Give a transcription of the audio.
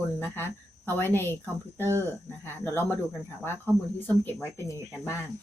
นะคะเอาไว้ในคอมพิวเตอร์นะคะเดี๋ยวเรามาดูกันค่ะว่าข้อมูลที่ส้มเก็บไว้เป็นยังไงกันบ้าง